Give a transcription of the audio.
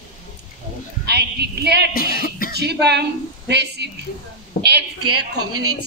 I declare the Chibam Basic Healthcare Community.